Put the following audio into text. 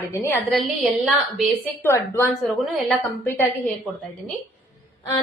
ಮಾಡಿದ್ದೀನಿ. ಅದರಲ್ಲಿ ಎಲ್ಲ basic to advance ವರೆಗೂ ಎಲ್ಲ ಕಂಪ್ಲೀಟ್ ಆಗಿ ಹೇಳ್ಕೊಡ್ತಾ ಇದ್ದೀನಿ.